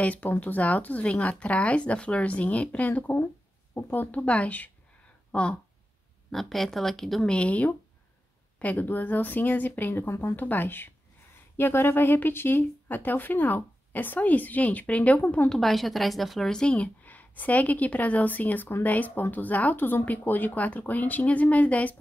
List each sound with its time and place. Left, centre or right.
0.0 s speech: left
4.2 s speech: left
6.3 s speech: centre
7.2 s speech: left
8.7 s speech: left
10.0 s speech: left
10.3 s a woman's voice: left
15.5 s speech: centre
16.7 s speech: left